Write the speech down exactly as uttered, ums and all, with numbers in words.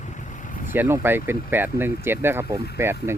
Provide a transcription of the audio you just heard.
เขียนลงไปเป็นแปดหนึ่งเจ็ดได้ครับผมแปดหนึ่ง